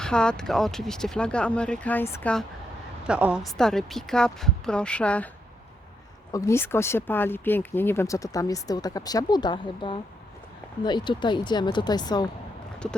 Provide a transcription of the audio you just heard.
Chatka, o, oczywiście flaga amerykańska. To o, stary pick-up, proszę. Ognisko się pali pięknie. Nie wiem, co to tam jest z tyłu, taka psia buda chyba. No i tutaj idziemy, tutaj są. Tutaj.